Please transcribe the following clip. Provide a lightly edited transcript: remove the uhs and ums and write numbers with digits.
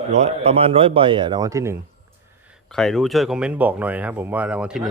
100ประมาณ100ใบอ่ะรางวัลที่หนึ่ง ใครรู้ช่วยคอมเมนต์บอกหน่อยนะครับผมว่ารางวัลที่หนึ่ง